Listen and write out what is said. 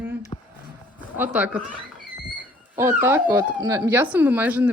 Отак от. Отак от. М'ясо ми майже не.